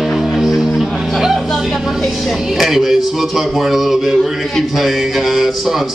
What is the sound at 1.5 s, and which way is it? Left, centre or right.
Speech, centre.